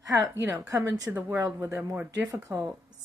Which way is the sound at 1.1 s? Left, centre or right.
Centre.